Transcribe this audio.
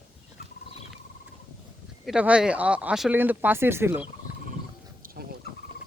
এটা ভাই আসলে কিন্তু পাঁচির ছিল। সম্ভবত।